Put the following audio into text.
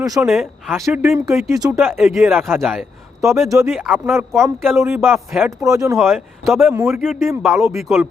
হাঁসের ডিমকে কিছুটা এগিয়ে রাখা যায়। তবে যদি আপনার কম ক্যালোরি বা ফ্যাট প্রয়োজন হয়, তবে মুরগির ডিম ভালো বিকল্প।